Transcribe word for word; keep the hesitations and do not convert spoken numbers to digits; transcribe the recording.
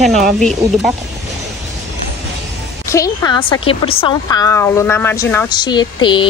Dezenove o do batom. Quem passa aqui por São Paulo, na Marginal Tietê,